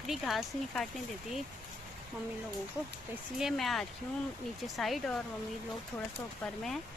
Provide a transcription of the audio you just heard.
घास नहीं काटने देती मम्मी लोगों को, तो इसलिए मैं आ रही हूँ नीचे साइड और मम्मी लोग थोड़ा सा ऊपर में है।